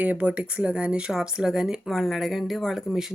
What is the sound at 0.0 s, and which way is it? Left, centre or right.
Speech, right.